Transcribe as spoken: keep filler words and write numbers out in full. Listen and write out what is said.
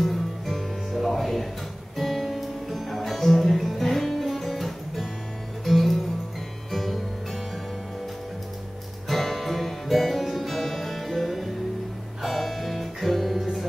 จะร้องไง เอาแอบใช้ หากไม่แล้วจะผ่านเลย หากไม่เคยจะ